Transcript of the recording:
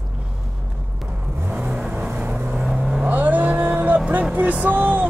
Allez, la pleine puissance.